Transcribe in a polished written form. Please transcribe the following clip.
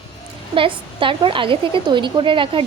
ব্যাস, তারপর আগে থেকে তৈরি করে রাখা।